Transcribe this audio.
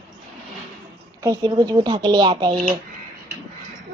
कैसे भी कुछ भी उठा के ले आता है ये।